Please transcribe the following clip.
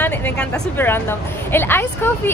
Me encanta, súper random. El ice coffee.